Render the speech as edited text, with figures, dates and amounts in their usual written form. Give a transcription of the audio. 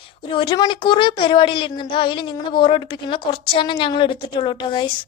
ഒരു മണിക്കൂർ പരിപാടിയിലിരുന്നുണ്ട്. അതിൽ നിങ്ങൾ ബോറടിപ്പിക്കുന്ന കുറച്ച് തന്നെ ഞങ്ങൾ എടുത്തിട്ടുള്ളൂ കേട്ടോ ഗൈസ്.